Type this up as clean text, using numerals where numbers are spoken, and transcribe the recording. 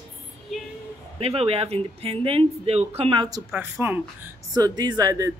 Yes. Whenever we have independence, they will come out to perform. So these are the